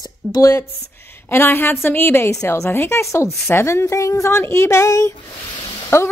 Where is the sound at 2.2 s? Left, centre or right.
Left.